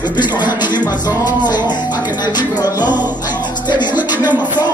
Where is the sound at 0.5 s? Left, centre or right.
Left.